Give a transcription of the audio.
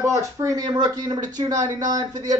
Box Premium Rookie number 299 for the